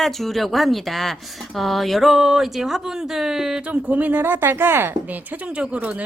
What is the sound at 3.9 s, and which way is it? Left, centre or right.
Speech, right.